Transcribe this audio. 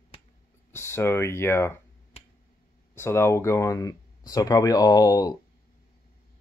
So yeah. So that will go on. So probably all.